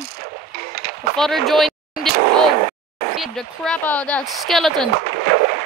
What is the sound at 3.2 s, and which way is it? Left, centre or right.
Speech, centre.